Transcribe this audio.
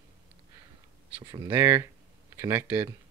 So from there, connected.